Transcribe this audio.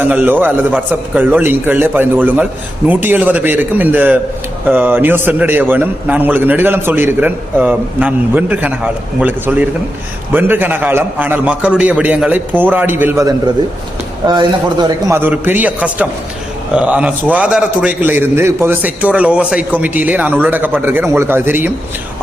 அல்லது வாட்ஸ்அப்களோ லிங்க்களிலே பகிர்ந்து கொள்ளுங்கள். 170 பேருக்கும் இந்த நியூஸ் சென்றடைய வேணும். நான் உங்களுக்கு நெடுகலம் சொல்லியிருக்கிறேன். நான் வென்று கனகாலம் உங்களுக்கு சொல்லியிருக்கிறேன், வென்று கனகாலம். ஆனால் மக்களுடைய விடயங்களை போராடி வெல்வதென்றது என்னை பொறுத்த வரைக்கும் அது ஒரு பெரிய கஷ்டம். ஆனால் சுகாதாரத்துறைக்குள்ள இருந்து இப்போது செக்டோரல் ஓவர்சைட் கமிட்டியிலே நான் உள்ளடக்கப்பட்டிருக்கிறேன், உங்களுக்கு அது தெரியும்.